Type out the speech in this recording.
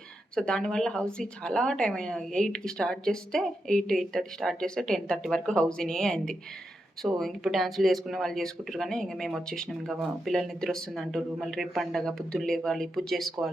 So దానివల్ల housie చాలా time 8కి start చేస్తే 8, 8:30 స్టార్ట్ చేస్తే 10:30 వరకు హౌసీనే అయింది. సో ఇప్పుడు డ్యాన్సులు చేసుకునే వాళ్ళు చేసుకుంటారు, కానీ ఇంకా మేము వచ్చేసినాం. ఇంకా పిల్లలు నిద్ర వస్తుంది అంటారు, మళ్ళీ రేపు పండగ, పొద్దున్న లేవాలి, పూజ చేసుకోవాలి.